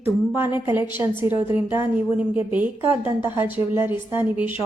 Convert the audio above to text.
ತುಂಬಾ ಕಲೆಕ್ಷನ್ಸ್ ಇರೋದ್ರಿಂದ ನೀವು ನಿಮಗೆ ಬೇಕಾದಂತಹ ಜ್ಯುವೆಲರೀಸ್ನ ನೀವು ಈ